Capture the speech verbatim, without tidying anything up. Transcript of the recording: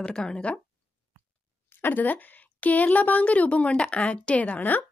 കാണുക. അടുത്തത് കേരള ബാങ്ക് രൂപം കൊണ്ട ആക്ട് ഏതാണ്?